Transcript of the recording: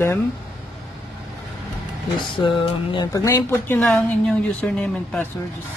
Is, yan. Pag na-input nyo na ang inyong username and password, just